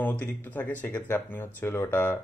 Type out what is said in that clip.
অতিরিক্ত থাকে সেক্ষেত্রে আপনি হচ্ছে হলো ওটা।